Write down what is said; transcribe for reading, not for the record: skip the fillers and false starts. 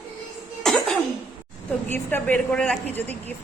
তো গিফটটা বের করে রাখি, যদি গিফট।